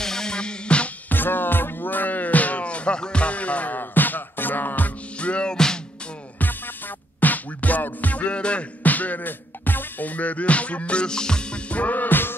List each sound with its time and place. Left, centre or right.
0.0 s music: centre
1.0 s music: left; by 5.8 s centre
7.2 s music: left